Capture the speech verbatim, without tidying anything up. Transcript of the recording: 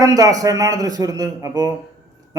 ദാസേട്ടനാണ് തൃശ്ശൂരിൽ നിന്ന്. അപ്പോൾ.